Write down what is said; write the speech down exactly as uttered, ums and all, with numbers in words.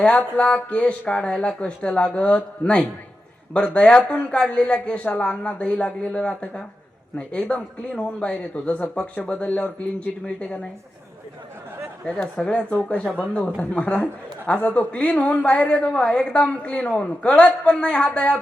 दह्यातला केश काढायला कष्ट लागत नाही. बरं, दह्यातून काढलेल्या केशाला अण्णा दही लागलेलं राहतं का? नाही, एकदम क्लीन होऊन बाहेर येतो. जसं पक्ष बदलल्यावर क्लीन चिट मिळते का नाही, त्याच्या सगळ्या चौकशा बंद होतात महाराज. असा तो क्लीन होऊन बाहेर येतो बा, एकदम क्लीन होऊन, कळत पण नाही हा दह्यात.